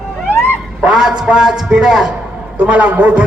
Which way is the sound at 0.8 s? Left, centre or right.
Centre.